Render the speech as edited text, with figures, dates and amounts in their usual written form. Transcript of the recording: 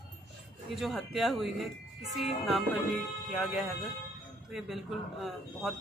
ये जो हत्या हुई है किसी नाम पर भी किया गया है अगर, तो ये बिल्कुल बहुत।